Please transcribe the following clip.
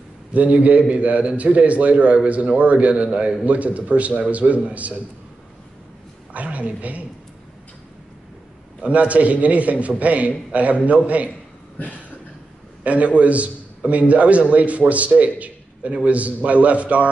Then you gave me that. And 2 days later, I was in Oregon, and I looked at the person I was with, and I said, I don't have any pain. I'm not taking anything for pain. I have no pain. And it was, I mean, I was in late fourth stage, and it was my left arm.